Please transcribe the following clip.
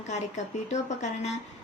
ಅಲಂಕಾರಿಕ ಪೀಠೋಪಕರಣ.